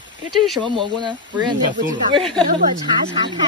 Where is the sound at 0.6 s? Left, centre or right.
Centre.